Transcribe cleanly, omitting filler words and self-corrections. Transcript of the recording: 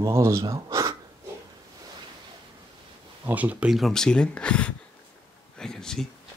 Walls as well. Also the paint from ceiling. I can see.